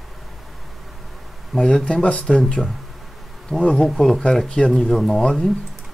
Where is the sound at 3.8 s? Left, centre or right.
Centre.